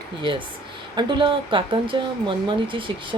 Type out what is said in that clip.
Yes. आणि तुला काकांच्या मनमानीची शिक्षा.